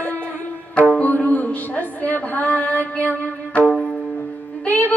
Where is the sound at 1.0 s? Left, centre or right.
Left.